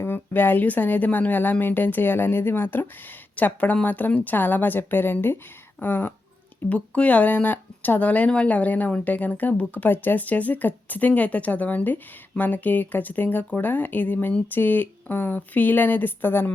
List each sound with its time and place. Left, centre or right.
0.0 s speech: left
6.7 s speech: centre